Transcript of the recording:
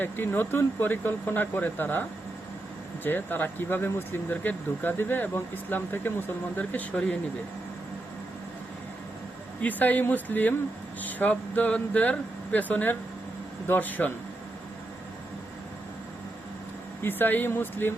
একটি নতুন পরিকল্পনা করে তারা, যে তারা কিভাবে মুসলিমদেরকে ধোঁকা দিবে এবং ইসলাম থেকে মুসলমানদেরকে সরিয়ে নিবে। ঈসাই মুসলিম শব্দের পেছনের দর্শন। ঈসাই মুসলিম।